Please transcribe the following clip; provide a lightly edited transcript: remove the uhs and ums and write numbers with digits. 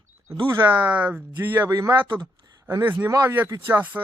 Дуже дієвий метод. Не знімав я під час.